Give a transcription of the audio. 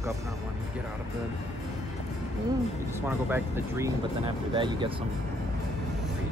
Up not wanting to get out of bed. You just want to go back to the dream, but then after that you get some.